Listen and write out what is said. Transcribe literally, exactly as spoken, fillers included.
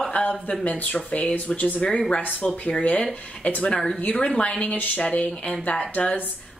Of the menstrual phase, which is a very restful period. It's when our uterine lining is shedding, and that does